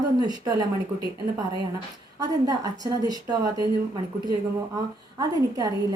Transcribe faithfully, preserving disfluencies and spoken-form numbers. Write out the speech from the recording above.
അതൊന്നും ഇഷ്ടമല്ല മണിക്കുട്ടി എന്ന് പറയാണ്. അതെന്താ അച്ഛനത് ഇഷ്ടമാവാത്തതെന്ന് മണിക്കുട്ടി ചോദിക്കുമ്പോൾ, ആ അതെനിക്കറിയില്ല.